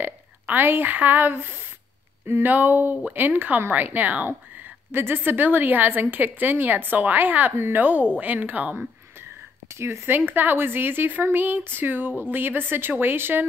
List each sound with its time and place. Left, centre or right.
0.0 s a woman's voice: right
9.8 s a woman's voice: right